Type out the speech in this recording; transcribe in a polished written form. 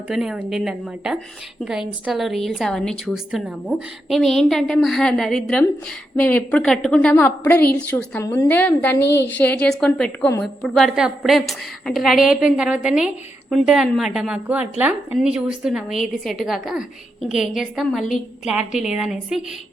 అవుతూనే ఉండింది అనమాట. ఇంకా ఇన్స్టాలో రీల్స్ అవన్నీ చూస్తున్నాము. మేము ఏంటంటే మా దరిద్రం, మేము ఎప్పుడు కట్టుకుంటామో అప్పుడే రీల్స్ చూస్తాం. ముందే దాన్ని షేర్ చేసుకొని పెట్టుకోము. ఎప్పుడు పడితే అప్పుడే, అంటే రెడీ అయిపోయిన తర్వాతనే ఉంటుంది అనమాట మాకు. అట్లా అన్నీ చూస్తున్నాము, ఏది సెట్ కాక ఇంకేం చేస్తాం, మళ్ళీ క్లారిటీ లేదనేసి.